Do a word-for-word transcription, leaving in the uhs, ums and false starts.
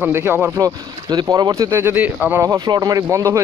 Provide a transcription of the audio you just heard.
এখন দেখি ওভারফ্লো যদি পরবর্তীতে যদি আমার ওভারফ্লো অটোমেটিক বন্ধ হয়ে।